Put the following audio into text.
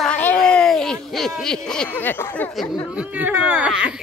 Hey! Look at her.